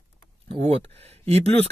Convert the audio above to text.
Вот. И плюс